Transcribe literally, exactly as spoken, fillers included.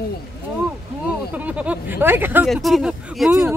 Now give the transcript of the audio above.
Mu, mu, mu. Oiga, Y el chino, y el chino.